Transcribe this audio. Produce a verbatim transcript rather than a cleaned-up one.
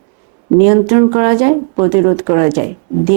নিয়ন্ত্রণ করা যায়, প্রতিরোধ করা যায়।